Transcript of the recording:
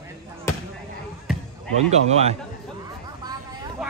Vẫn còn các bạn.